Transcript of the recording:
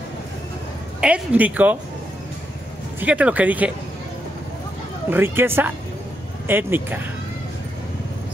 Étnico. Fíjate lo que dije. Riqueza étnica.